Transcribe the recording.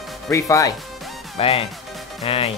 Free Fire. 3, 2.